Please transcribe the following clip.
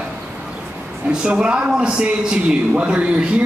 And so what I want to say to you, whether you're here